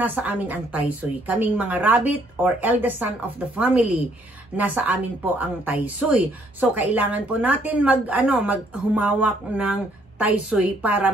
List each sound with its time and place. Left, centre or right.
0.0 s a woman's voice: centre